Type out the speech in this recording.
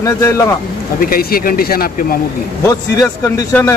लगा। अभी कैसी है कंडीशन आपके मामू की? बहुत सीरियस कंडीशन है।